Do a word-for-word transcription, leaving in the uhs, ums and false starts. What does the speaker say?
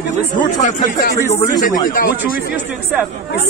You're trying to perpetuate your religion right now. What you refuse to accept is.